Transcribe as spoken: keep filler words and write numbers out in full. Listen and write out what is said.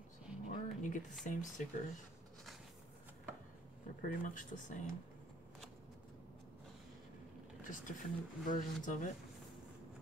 Some more, and you get the same stickers. They're pretty much the same. Just different versions of it.